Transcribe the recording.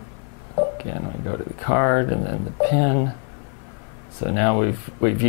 Again, we go to the card and then the pin. So now we've